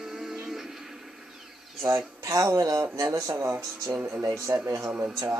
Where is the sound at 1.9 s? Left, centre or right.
Right.